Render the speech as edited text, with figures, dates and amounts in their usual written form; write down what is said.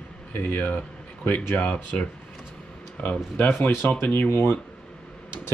A quick job. So definitely something you want.